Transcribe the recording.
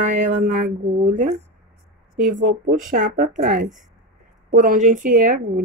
Ela na agulha e vou puxar para trás, por onde eu enfiei a agulha.